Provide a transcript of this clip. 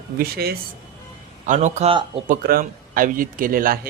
विशेष अनोखा उपक्रम आयोजित केलेला आहे.